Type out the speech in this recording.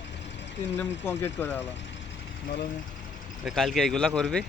3 room concrete করে আলা ভালো না। কালকে এইগুলা করবি?